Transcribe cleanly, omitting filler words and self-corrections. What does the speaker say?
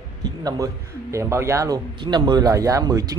950 thì em báo giá luôn. 950 là giá 19.